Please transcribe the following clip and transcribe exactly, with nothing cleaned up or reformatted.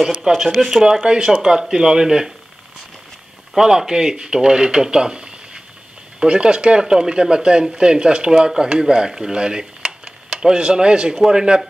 Katsojat, nyt tulee aika iso kattilallinen kalakeitto, eli tota, voisin tässä kertoa, miten mä tein, tein. Tästä tulee aika hyvää kyllä. Eli toisin sanoen ensin kuorin nämä.